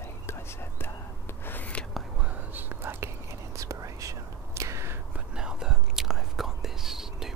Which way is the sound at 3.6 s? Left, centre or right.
Right.